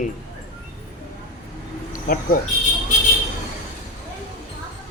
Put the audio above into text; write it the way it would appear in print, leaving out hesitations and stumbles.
పట్టుకో.